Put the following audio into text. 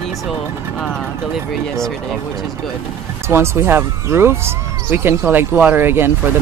Diesel delivery yesterday, which is good. Once we have roofs, we can collect water again for the